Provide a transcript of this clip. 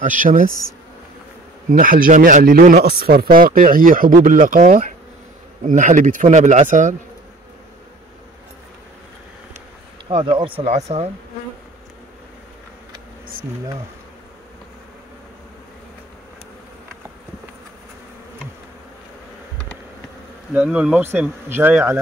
على الشمس. النحل الجامعة اللي لونها أصفر فاقع هي حبوب اللقاح، النحل اللي بيدفنها بالعسل. هذا قرص العسل، بسم الله. لأنه الموسم جاي على.